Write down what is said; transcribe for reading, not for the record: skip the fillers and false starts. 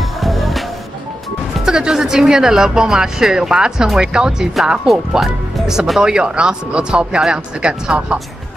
这个就是今天的 Le Bon Marché，我把它称为高级杂货馆，什么都有，然后什么都超漂亮，质感超好。